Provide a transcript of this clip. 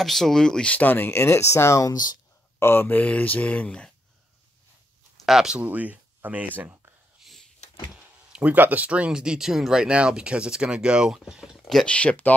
Absolutely stunning, and it sounds amazing. Absolutely amazing. We've got the strings detuned right now because it's going to go get shipped off.